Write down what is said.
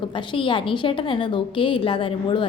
പക്ഷേ ഈ അനീഷേട്ടൻ എന്നെ നോക്കിയേ ഇല്ലാന്ന് അനുമോൾ.